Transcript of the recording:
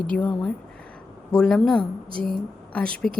Video আমার। বললাম না যে আসবে।